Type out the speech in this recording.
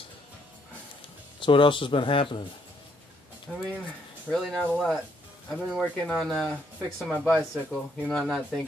So what else has been happening? I mean, really not a lot. I've been working on fixing my bicycle. You might not think